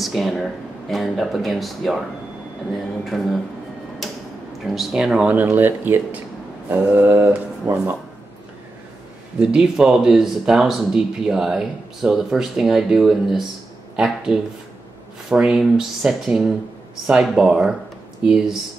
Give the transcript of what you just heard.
Scanner and up against the arm. And then we'll turn the scanner on and let it warm up. The default is 1000 DPI, so the first thing I do in this active frame setting sidebar is